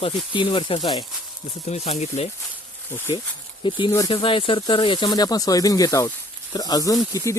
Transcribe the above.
पाशी 3 वर्षाचा आहे जसं तुम्ही सांगितलंय. ओके, हे 3 वर्षाचं आहे सर. तर याच्यामध्ये आपण सोयाबीन घेत आहोत, तर अजून किती?